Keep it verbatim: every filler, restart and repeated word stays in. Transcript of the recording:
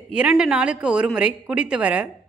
இரண்டு நாளுக்கு ஒரு முறை குடித்து வர.